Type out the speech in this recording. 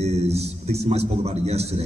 Is, I think somebody spoke about it yesterday.